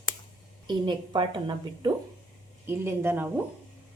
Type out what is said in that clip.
ಈ ನೆಕ್ ಪಾರ್ಟನ್ನು ಬಿಟ್ಟು ಇಲ್ಲಿಂದ ನಾವು.